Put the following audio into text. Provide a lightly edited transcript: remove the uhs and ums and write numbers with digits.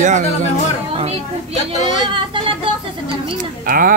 Ya, mi cumpleaños hasta las 12 se termina. Ah.